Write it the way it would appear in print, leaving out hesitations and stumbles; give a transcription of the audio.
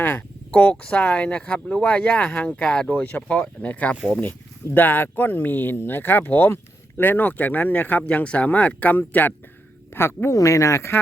โกกทรายนะครับหรือว่าหญ้าฮังกาโดยเฉพาะนะครับผมนี่ดากอนมีนนะครับผมและนอกจากนั้นนะครับยังสามารถกำจัด ผักบุ้งในนาข้าว